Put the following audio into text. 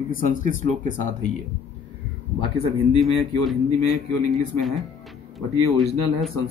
क्योंकि संस्कृत श्लोक के साथ है ये। बाकी सब हिंदी में, केवल हिंदी में, केवल इंग्लिश में है, बट ये ओरिजिनल है।